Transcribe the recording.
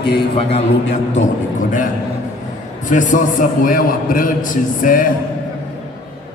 Vagalume Atômico, né? Professor Samuel Abrantes Zé.